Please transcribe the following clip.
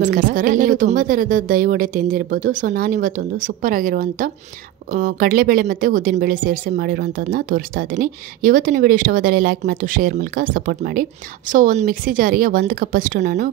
ನಮಸ್ಕಾರ. ನೀವು ತುಂಬ ಥರದ ದಹಿ ವಡೆ ತಿಂದಿರ್ಬೋದು. ಸೊ ನಾನಿವತ್ತೊಂದು ಸೂಪರ್ ಆಗಿರುವಂಥ ಕಡಲೆಬೇಳೆ ಮತ್ತು ಉದ್ದಿನಬೇಳೆ ಸೇರಿಸಿ ಮಾಡಿರುವಂಥದ್ದನ್ನ ತೋರಿಸ್ತಾ ಇದ್ದೀನಿ. ಇವತ್ತಿನ ವಿಡಿಯೋ ಇಷ್ಟವಾದಲ್ಲಿ ಲೈಕ್ ಮತ್ತು ಶೇರ್ ಮೂಲಕ ಸಪೋರ್ಟ್ ಮಾಡಿ. ಸೊ ಒಂದು ಮಿಕ್ಸಿ ಜಾರಿಗೆ 1 ಕಪ್ಪಷ್ಟು ನಾನು